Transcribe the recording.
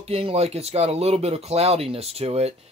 Looking like it's got a little bit of cloudiness to it.